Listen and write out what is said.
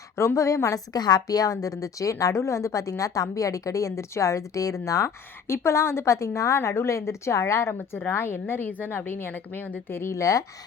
ரொம்பவே மனசுக்கு ஹாப்பியாக வந்து இருந்துச்சு. நடுவில் வந்து பார்த்திங்கன்னா தம்பி அடிக்கடி எந்திரிச்சு அழுதுகிட்டே இருந்தான். இப்போலாம் வந்து பார்த்திங்கன்னா நடுவில் எந்திரிச்சு அழ ஆரம்பிச்சிடுறான். என்ன ரீசன் அப்படின்னு எனக்குமே வந்து தெரியல.